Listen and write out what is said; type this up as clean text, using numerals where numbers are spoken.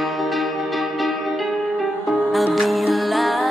I'll be your